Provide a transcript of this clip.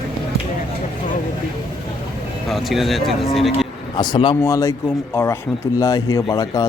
হ্যাঁ, চিনা যায়, চিনতেছি। এটা কি? আসসালামু আলাইকুম আ রহমতুল্লাহি বারাকাত।